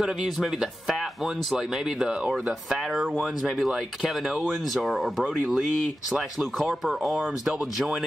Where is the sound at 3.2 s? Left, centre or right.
Centre.